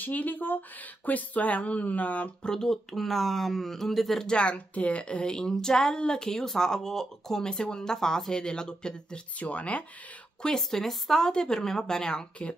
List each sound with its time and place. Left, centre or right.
0.0 s speech: left
2.4 s speech: centre
4.3 s a woman's voice: left; by 7.4 s centre
7.4 s a woman's voice: left
9.4 s speech: left
10.4 s a woman's voice: centre